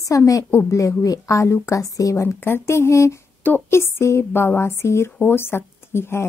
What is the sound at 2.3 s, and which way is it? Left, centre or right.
A woman's voice, left.